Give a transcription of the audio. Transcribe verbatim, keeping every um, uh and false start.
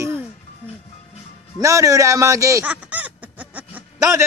No do that, monkey. Don't do.